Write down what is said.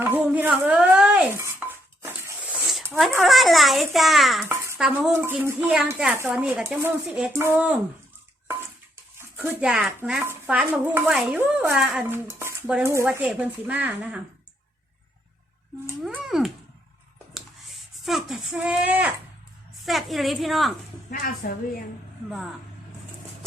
มาหุงพี่น้องเอ้ย โอ้ยน้ำลายไหลจ้าตำมะฮุงกินเที่ยงจ้าตอนนี้ก็จะโมง11 โมง คืออยากนะฟานมะฮุงไหวอยู่ว่าอันบริหูว่าเจ๊เพิ่นสีมานะคะ แซ่บจ้ะแซ่บแซ่บอีหลีพี่น้อง ไม่เอาเสวียง บ่